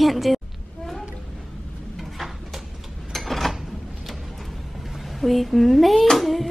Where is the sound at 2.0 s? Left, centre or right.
Centre.